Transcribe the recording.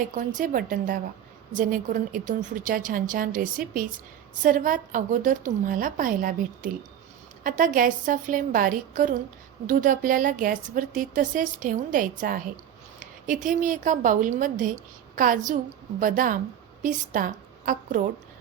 आयकॉनचे button दाबा, जेणेकरून इथून पुढच्या छान छान रेसिपीज सर्वात अगोदर तुम्हाला पाहायला भेटतील. आता गॅसचा फ्लेम बारीक करून दूध आपल्याला गॅसवरती तसेच ठेवून द्यायचं आहे. इथे मी एका बाउलमध्ये काजू, बदाम, पिस्ता, अक्रोड.